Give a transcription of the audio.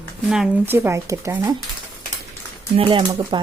ഇന്ന് 5 പാക്കറ്റാണ്. ഇന്നലെ നമുക്ക്